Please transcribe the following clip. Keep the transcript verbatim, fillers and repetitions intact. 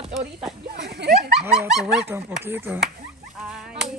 Ahorita. Vaya, date vuelta un poquito. Ay.